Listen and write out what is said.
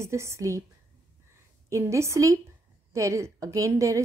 Is the sleep. In this sleep there is